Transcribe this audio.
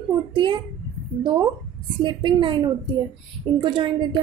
होती है, दो स्लीपिंग लाइन होती है, इनको ज्वाइन करके।